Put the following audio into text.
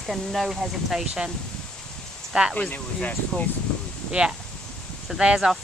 And no hesitation. That was beautiful. Yeah. So there's our